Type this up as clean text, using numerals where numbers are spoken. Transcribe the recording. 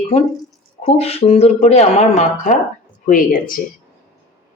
দেখুন, খুব সুন্দর করে আমার মাখা হয়ে গেছে।